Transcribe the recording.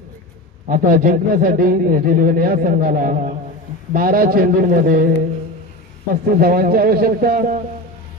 आता जिंकण्यासाठी SD 11 या संघाला 12 चेंडूंमध्ये 35 धावांची आवश्यकता.